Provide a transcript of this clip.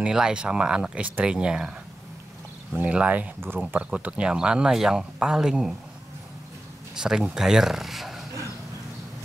Menilai sama anak istrinya, menilai burung perkututnya mana yang paling sering gair.